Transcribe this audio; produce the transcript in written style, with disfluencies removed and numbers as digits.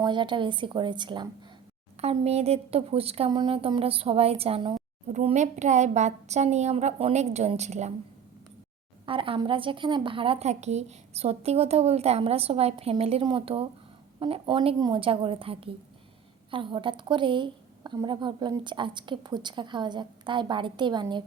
মজাটা বেশি করেছিলাম। আর মেয়েদের তো ফুচকা মনে তোমরা সবাই জানো। রুমে প্রায় বাচ্চা নিয়ে আমরা অনেকজন ছিলাম। আর আমরা যেখানে ভাড়া থাকি, সত্যি কথা বলতে আমরা সবাই ফ্যামিলির মতো মানে অনেক মজা করে থাকি। আর হঠাৎ করেই আমরা ভাবলাম যে আজকে ফুচকা খাওয়া যাক, তাই বাড়িতেই বানিয়ে।